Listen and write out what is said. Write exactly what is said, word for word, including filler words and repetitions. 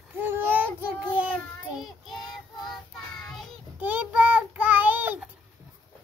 K for kite. K for kite.